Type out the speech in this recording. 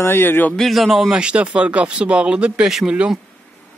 Yer yox. Bir dənə o məktəb var, qapısı bağlıdır, 5 milyon.